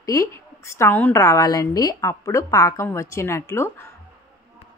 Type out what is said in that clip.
Sound రావాలండి, అప్పుడు పాకం వచ్చినట్లు.